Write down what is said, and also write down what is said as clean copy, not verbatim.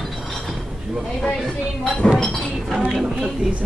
Anybody seen what's my key telling I'm gonna put me? these.